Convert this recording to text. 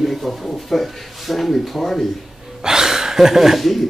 Make a whole family party. Pretty deep.